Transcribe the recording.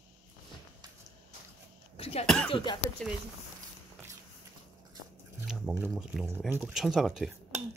그렇게 안 찍지 어디 앞에 찍어야지. 먹는 모습 너무 행복 천사 같아.